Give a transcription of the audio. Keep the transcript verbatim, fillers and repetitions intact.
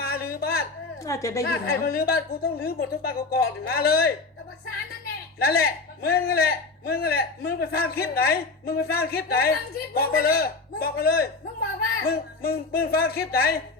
มารื้อบ้าน น่าจะได้ยิน ถ้าใครมารื้อบ้านกูต้องรื้อหมดทุกบ้านกอกๆมาเลย กับบักซานนั่นแหละ นั่นแหละมึงนั่นแหละมึงนั่นแหละมึงไปฟังคลิปไหน มึงไปฟังคลิปไหน บอกมาเลย บอกมาเลย มึงบอกว่า มึงมึงมึงฟังคลิปไหน